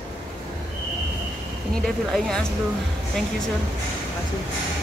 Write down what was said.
Ini Devil Eye-nya Asblu. Thank you, sir. Terima kasih.